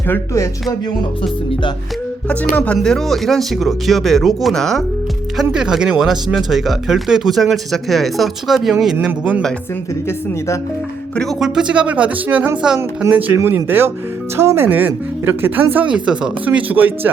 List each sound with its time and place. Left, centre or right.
2.3 s speech: centre
2.7 s speech: centre
5.4 s speech: centre
9.0 s speech: centre
11.3 s speech: centre
13.1 s speech: right
13.3 s speech: right
15.9 s speech: centre